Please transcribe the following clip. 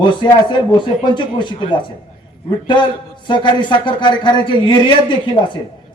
भोसे असेल, भोसे पंचक्रोशीतील असेल, विठ्ठल सहकारी साखर कारखान्याच्या एरियात देखील असेल.